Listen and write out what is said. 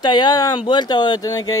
Ya dan vuelta, voy a tener que